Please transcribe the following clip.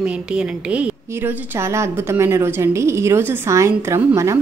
ఏంటి అని అంటే, ఈరోజు చాలా అద్భుతమైన రోజు అండి. ఈరోజు సాయంత్రం మనం